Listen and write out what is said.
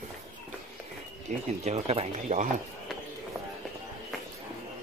Chứ nhìn cho các bạn thấy rõ không?